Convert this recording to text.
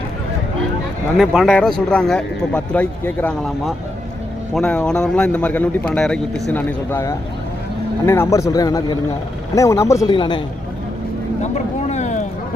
அண்ணே 12,000 ரூபா சொல்கிறாங்க. இப்போ 10 ரூபாய்க்கு கேட்குறாங்களாமா. போன வாரம்லாம் இந்த மாதிரி கண்ணுக்குட்டி 12,000 ரூபாய்க்கு வித்துச்சுன்னு அண்ணே சொல்கிறாங்க. அண்ணே நம்பர் சொல்கிறேன், வேணா கேளுங்க. அண்ணே உங்கள் நம்பர் சொல்கிறீங்களா அண்ணே? நம்பர் போன.